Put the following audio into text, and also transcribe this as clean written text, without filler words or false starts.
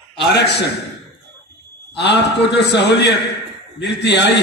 आरक्षण आपको जो सहूलियत मिलती आई।